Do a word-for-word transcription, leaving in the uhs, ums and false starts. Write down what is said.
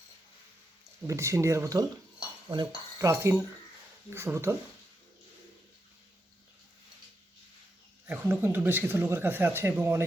British ইন্ডিয়ার বোতল, অনেক প্রাচীন কিছু বোতল, এখনও কিন্তু বেশ কিছু লোকের কাছে আছে এবং অনেক।